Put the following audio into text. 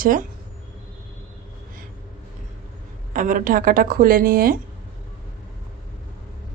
এবার ঢাকাটা খুলে নিয়ে।